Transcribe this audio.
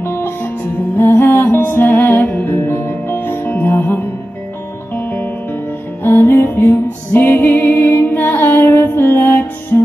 To the landslide down. And if you see my reflection.